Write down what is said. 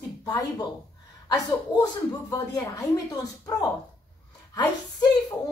Die Bybel as 'n awesome boek waardeur hy met ons praat. Hy sê vir